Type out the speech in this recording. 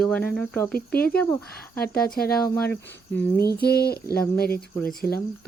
বানানোর টপিক পেয়ে যাব। আর তাছাড়া আমার নিজে লাভ ম্যারেজ করেছিলাম।